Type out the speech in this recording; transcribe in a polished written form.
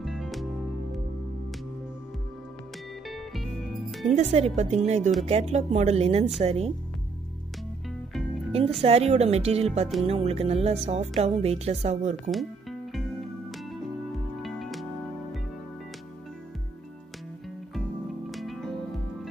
இந்த சாரீ பார்த்தீங்கன்னா இது ஒரு catalogue model linen saree. இந்த சாரியோட மெட்டீரியல் பார்த்தீங்கன்னா உங்களுக்கு நல்லா சாஃப்டாகவும் வெயிட்லெஸ்ஸாகவும் இருக்கும்.